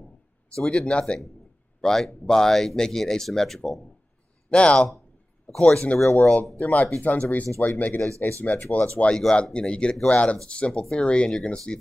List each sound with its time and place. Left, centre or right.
0.6 s speech: centre
4.5 s speech: centre